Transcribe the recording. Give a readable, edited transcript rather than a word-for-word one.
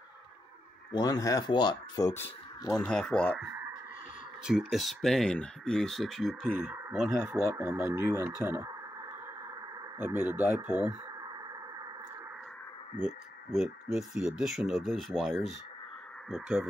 1/2 watt, folks. 1/2 watt to Espain, EA6UP. 1/2 watt on my new antenna. I've made a dipole with the addition of those wires. Will cover.